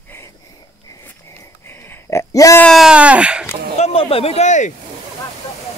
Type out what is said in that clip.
Yeah. Top 1 70 cây.